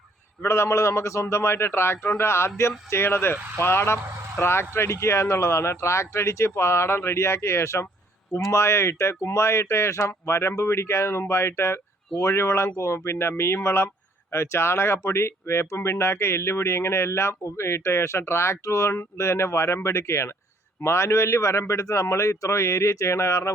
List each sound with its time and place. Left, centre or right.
0.4 s a man's voice: left